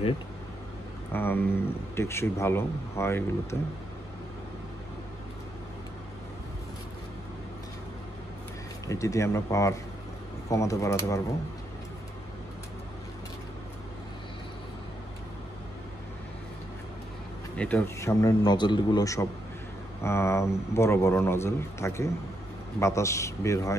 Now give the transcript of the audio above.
টেকসই ভালো হয় এগুলোতে। এটি দিয়ে আমরা পাওয়ার কমাতে বাড়াতে পারবো। এটার সামনের নজলগুলো সব বড় বড় নজল থাকে, বাতাস বের হয়।